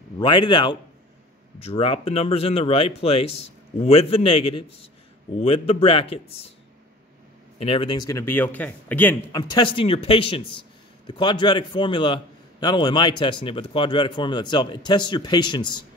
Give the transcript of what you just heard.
Write it out, drop the numbers in the right place with the negatives, with the brackets, and everything's going to be okay. Again, I'm testing your patience. The quadratic formula, not only am I testing it, but the quadratic formula itself, it tests your patience.